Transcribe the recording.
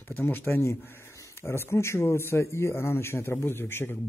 Потому что они раскручиваются, и она начинает работать вообще как